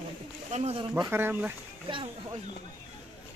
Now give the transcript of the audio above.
भर्खरै आम्ला।